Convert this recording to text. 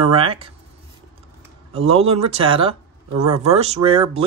Rack, Alolan Rattata, a reverse rare